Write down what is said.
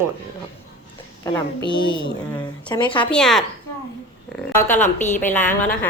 ดกะหล่ำปีใช่ไหมคะพี่อาจ ใช่ เอากะหล่ำปีไปล้างแล้วนะคะ